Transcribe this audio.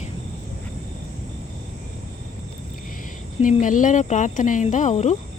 ನಿಮ್ಮೆಲ್ಲರ ಪ್ರಾರ್ಥನೆಯಿಂದ ಅವರು.